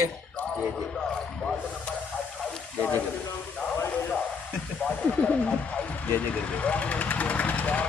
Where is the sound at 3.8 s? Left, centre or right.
Left.